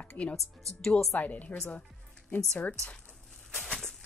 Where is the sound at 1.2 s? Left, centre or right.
Left.